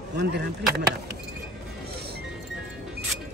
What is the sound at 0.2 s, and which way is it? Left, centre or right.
Speech, right.